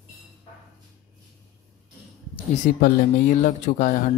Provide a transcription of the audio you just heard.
इसी पल्ले में ये लग चुका है।